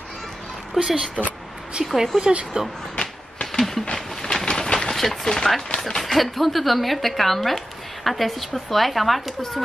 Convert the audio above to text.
Kush është këtu? Shikoje, kush është këtu? Qetësu pak, sepse donte të merrte kamerën. Atëherë, siç po thoja, kam marrë këtë kostum.